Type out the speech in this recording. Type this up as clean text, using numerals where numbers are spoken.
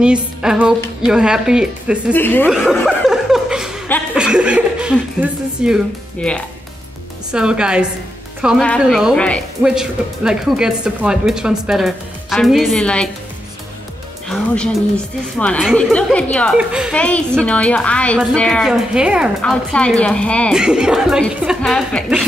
Janice, I hope you're happy. This is you. This is you. Yeah. So guys, comment below which, like, who gets the point, which one's better. I really like. Oh, Janice, this one. I mean, look at your face, you know, your eyes. But look at your hair outside your head. Like, it's perfect.